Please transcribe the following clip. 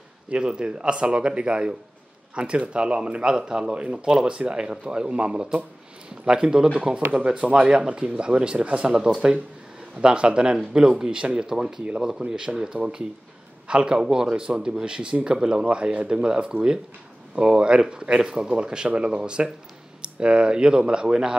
Iyadoo dee asal looga dhigaayo hantida taallo ama nimcada taallo in qoloba sida ay rabto ay u maamulato. Laakiin dowladda Koonfur Galbeed Soomaaliya, markii Madaxweyne Shariif Xasan la doortay, haddaan khaldaneen bilowgii 15-kii 2015-kii, halka ugu horeysoon dib u heshiisiin ka bilowna waxay ahayd degmada Afgooye oo cirifka gobolka Shabeellada Hoose, iyadoo madaxweynaha.